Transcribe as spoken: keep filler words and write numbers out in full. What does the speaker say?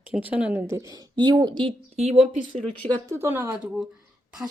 괜찮았는데 이, 옷- 이, 이 원피스를 쥐가 뜯어놔가지고.